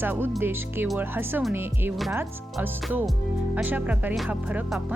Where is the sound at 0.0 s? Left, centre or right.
Centre.